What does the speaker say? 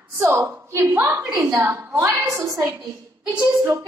So he worked in the Royal Society, which is located.